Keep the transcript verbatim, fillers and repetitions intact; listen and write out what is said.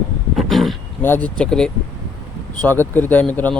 मी अजित चक्रे स्वागत करीत आहे मित्रांनो.